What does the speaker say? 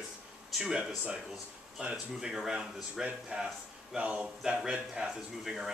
Two epicycles, planets moving around this red path, while that red path is moving around.